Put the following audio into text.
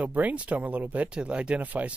So brainstorm a little bit to identify